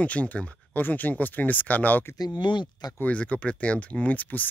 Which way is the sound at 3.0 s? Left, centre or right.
Left.